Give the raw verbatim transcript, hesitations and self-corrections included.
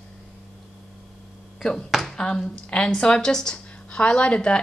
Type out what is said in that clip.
Cool. Um, and so I've just highlighted that.